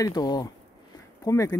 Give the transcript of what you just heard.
도 봄에.